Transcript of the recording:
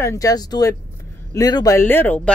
And just do it little by little. But